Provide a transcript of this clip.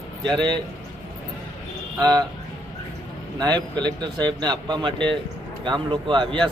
જ્યારે આ નાયબ કલેક્ટર સાહેબને આપવા માટે ગામ લોકો આવ્યા.